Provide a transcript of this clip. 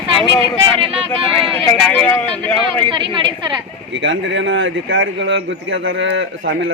ಸರಿ ಮಾಡಿದ್ ಸರ್. ಈಗ ಅಂದ್ರೆ ಏನ ಅಧಿಕಾರಿಗಳು ಗುತ್ತಿಗೆದಾರ ಸಾಮಿಲ್.